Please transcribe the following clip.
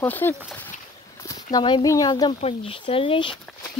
Cosut, dar mai bine dăm pe niște leș.